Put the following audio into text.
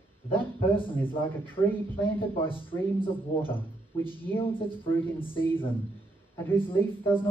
That person is like a tree planted by streams of water, which yields its fruit in season, and whose leaf does not